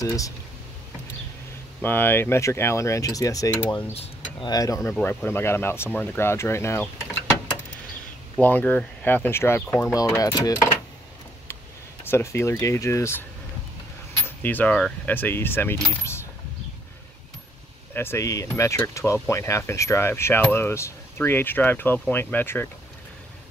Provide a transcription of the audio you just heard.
My metric Allen wrenches, the SAE ones. I don't remember where I put them. I got them out somewhere in the garage right now. Longer half-inch drive Cornwell ratchet. Set of feeler gauges. These are SAE semi-deeps. SAE metric 12-point half-inch drive, shallows, 3/8 drive 12-point metric.